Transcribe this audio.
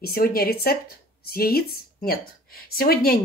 И сегодня рецепт с яиц? Нет. Сегодня